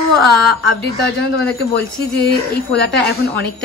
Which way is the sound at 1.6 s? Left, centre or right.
Left.